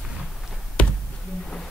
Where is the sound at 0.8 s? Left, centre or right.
Left.